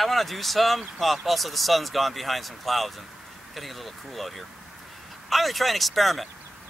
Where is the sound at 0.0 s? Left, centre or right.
Centre.